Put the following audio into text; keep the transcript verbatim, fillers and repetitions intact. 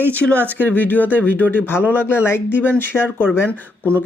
এই ছিল আজকের ভিডিওতে। ভিডিওটি ভালো লাগলে লাইক দিবেন, শেয়ার করবেন। কোনো।